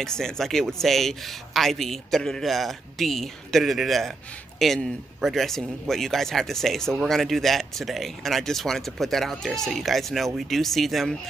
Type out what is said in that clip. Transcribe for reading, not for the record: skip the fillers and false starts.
Makes sense. Like it would say Ivy, da da da da, D, da da da da, in redressing what you guys have to say. So we're going to do that today. And I just wanted to put that out there so you guys know we do see them.